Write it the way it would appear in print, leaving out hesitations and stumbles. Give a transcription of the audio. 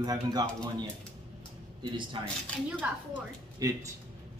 You haven't got one yet. It is time. And you got 4. It.